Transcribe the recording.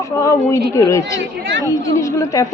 সব ওইদিকে রয়েছে। এই জিনিসগুলো তো এত।